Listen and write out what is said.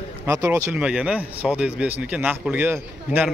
Motor ochilmagan, a? Savdoyingiz bersin ekan, naqd pulga.